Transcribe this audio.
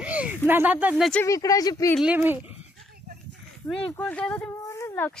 ना ना, नशीब इकडं अशी फिरली मी. मी इकडून गेलो ते मी म्हणलं लक्ष.